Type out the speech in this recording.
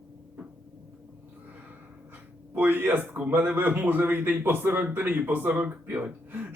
Поїздку, в мене може вийти і по 43, і по 45.